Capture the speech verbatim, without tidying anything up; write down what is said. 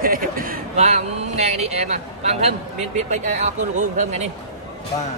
បាទថ្ងៃនេះអែមបងធំមានពាក្យពេចន៍ឲ្យអរគុណលោកគ្រូធំថ្ងៃនេះ បាទ។